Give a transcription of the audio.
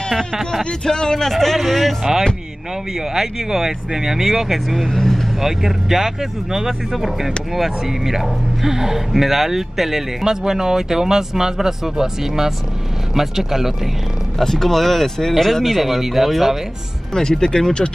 Compita, buenas tardes. Ay, mi novio. Ay, digo, mi amigo Jesús. Ay, que ya, Jesús, no hagas eso porque me pongo así, mira. Me da el telele. Más bueno hoy, te veo más brazudo, así, más checalote. Así como debe de ser. Eres mi debilidad, ¿sabes? Déjame decirte que hay muchos